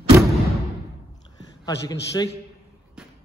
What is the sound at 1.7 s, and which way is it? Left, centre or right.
Speech, centre.